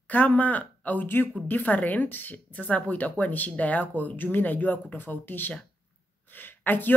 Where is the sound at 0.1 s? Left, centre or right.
Left.